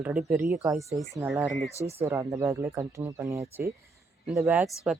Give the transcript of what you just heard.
Already பெரிய காய் size நல்லா இருந்துச்சு. ஸோ அந்த பேக்கில் கண்டினியூ பண்ணியாச்சு. இந்த பேக்ஸ்.